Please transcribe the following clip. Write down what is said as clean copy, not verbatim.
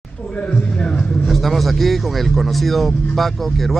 Estamos aquí con el conocido Paco Queruá.